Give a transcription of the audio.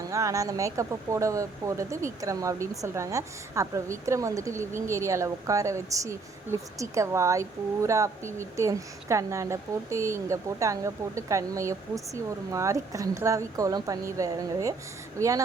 ஆனால் அந்த மேக்கப்பை போட போகிறது விக்ரம் அப்படின்னு சொல்கிறாங்க. அப்புறம் விக்ரம் வந்துட்டு லிவிங் ஏரியாவில் உட்கார வச்சு லிப்ஸ்டிக்கை வாய் பூரா அப்பி விட்டு கண்ணாண்டை போட்டு இங்கே போட்டு அங்கே போட்டு கண்மையை பூசி ஒரு மாதிரி கன்றாவி கோலம் பண்ணிடுறாங்க. வியானா.